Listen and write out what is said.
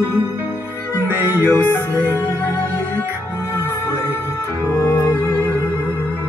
没有岁月可回头。